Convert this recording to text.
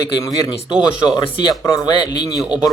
Ймовірність того, що Росія прорве лінію оборони.